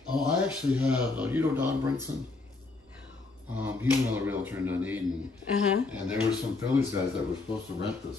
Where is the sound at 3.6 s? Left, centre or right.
Centre.